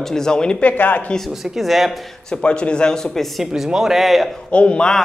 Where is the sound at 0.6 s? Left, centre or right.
Left.